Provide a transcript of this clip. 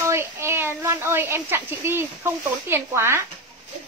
Ơi Loan ơi, em chặn chị đi, không tốn tiền quá.